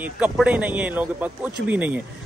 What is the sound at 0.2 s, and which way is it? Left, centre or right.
A man's voice, centre.